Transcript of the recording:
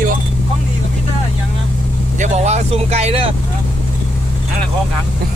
ของดีกับพี่ได้ยังนะ จะบอกว่าซุ่มไก่เด้อ นั่นแหละของขัง